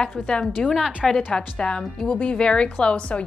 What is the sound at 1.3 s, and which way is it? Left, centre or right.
Speech, left.